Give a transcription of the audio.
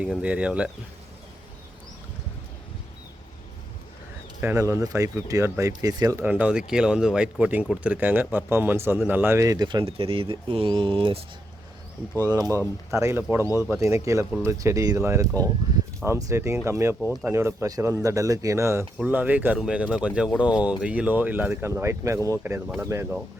இந்த ஏரியாவில் பேனல் வந்து 550 வாட் பைஃபேஷியல். ரெண்டாவது கீழே வந்து ஒயிட் கோட்டிங் கொடுத்துருக்காங்க. பர்ஃபார்மன்ஸ் வந்து நல்லாவே டிஃப்ரெண்ட் தெரியுது. இப்போது நம்ம தரையில் போடும்போது பார்த்திங்கன்னா கீழே புல் செடி இதெல்லாம் இருக்கும். ஆர்ம்ஸ் ரேட்டிங்கும் கம்மியாக போகும். தண்ணியோட ப்ரெஷரும் இந்த டல்லுக்கு, ஏன்னா ஃபுல்லாகவே கருமேகம் தான், கொஞ்சம் கூட வெயிலோ இல்லை அதுக்கான ஒயிட் மேகமோ கிடையாது, மழை மேகம்.